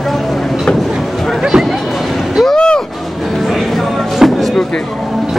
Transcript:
Woo! Spooky.